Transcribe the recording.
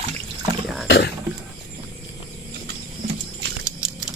Yan.